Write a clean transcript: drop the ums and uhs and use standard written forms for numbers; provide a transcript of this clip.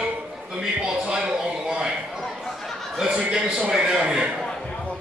The meatball title on the line. Let's get me somebody down here.